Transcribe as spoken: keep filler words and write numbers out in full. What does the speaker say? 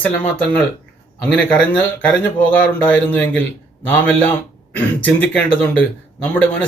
വസല്ലമ തങ്ങൾ അങ്ങനെ കരഞ്ഞ് കരഞ്ഞു പോകാറുണ്ടായിരുന്നുവെങ്കിൽ നാം എല്ലാം ചിന്തിക്കേണ്ടതുണ്ട്. നമ്മുടെ മനസ്സ്.